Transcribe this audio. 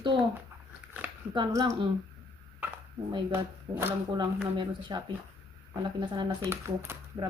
Ito, magkano lang? Oh my God, kung alam ko lang na meron sa Shopee. Malaki na sana na save ko. Grabe.